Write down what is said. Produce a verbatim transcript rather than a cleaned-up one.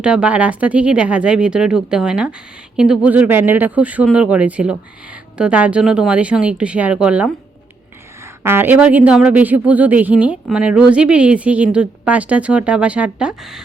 বা রাস্তা থেকেই দেখা যায়, ভেতরে ঢুকতে হয় না। কিন্তু পুজোর প্যান্ডেলটা খুব সুন্দর করেছিল, তো তার জন্য তোমাদের সঙ্গে একটু শেয়ার করলাম। আর এবার কিন্তু আমরা বেশি পুজো দেখিনি, মানে রোজই বেরিয়েছি কিন্তু পাঁচটা ছটা বা সাতটা।